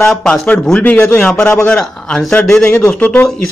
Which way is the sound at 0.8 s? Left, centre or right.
Left.